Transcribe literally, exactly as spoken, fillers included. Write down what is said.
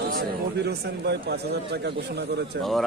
কবির হোসেন ভাই পাঁচ হাজার টাকা ঘোষণা করেছেন।